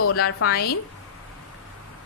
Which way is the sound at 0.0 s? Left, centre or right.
Left.